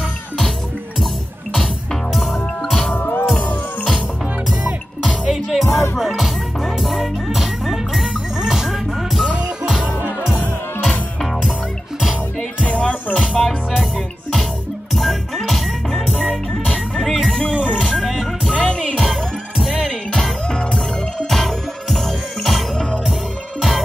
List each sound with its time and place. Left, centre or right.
2.9 s music: left
5.3 s music: centre
12.6 s music: left
15.0 s music: centre
17.0 s music: centre
17.3 s music: left
19.6 s music: centre
20.4 s music: left
21.3 s music: centre